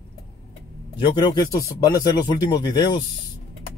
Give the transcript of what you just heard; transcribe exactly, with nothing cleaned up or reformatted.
Yo creo que estos van a ser los últimos videos.